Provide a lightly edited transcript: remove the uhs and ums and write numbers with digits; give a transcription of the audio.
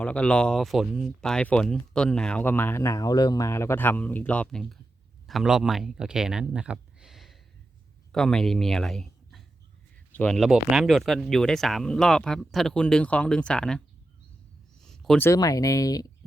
แล้วก็รอฝนปลายฝนต้นหนาวก็มาหนาวเริ่มมาแล้วก็ทำอีกรอบหนึ่ง ทำรอบใหม่ก็แค่นั้นนะครับ ก็ไม่ได้มีอะไร ส่วนระบบน้ำหยดก็อยู่ได้3รอบครับ ถ้าคุณดึงคลองดึงสระนะ คุณซื้อใหม่ใน